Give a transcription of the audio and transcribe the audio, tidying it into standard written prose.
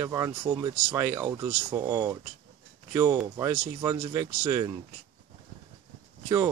Waren vor mit zwei Autos vor Ort. Tjo, weiß nicht, wann sie weg sind. Tjo.